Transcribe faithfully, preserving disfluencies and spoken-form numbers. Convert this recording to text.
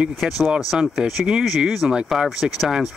You can catch a lot of sunfish. You can usually use them like five or six times.